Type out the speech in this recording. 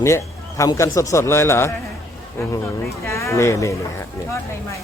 เนี่ยทำกันสดๆเลยเหรอ อื้อหือนี่นี่นี่ฮะนี่ ทอดใหม่